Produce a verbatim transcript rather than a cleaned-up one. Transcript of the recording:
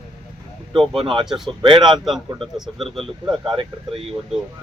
ಹುಟ್ಟುಹಬ್ಬವನ್ನು ಆಚರಿಸೋದು ಬೇಡ ಅಂತ ಅಂದ್ಕೊಂಡಂಥ ಸಂದರ್ಭದಲ್ಲೂ ಕೂಡ ಕಾರ್ಯಕರ್ತರ ಈ ಒಂದು.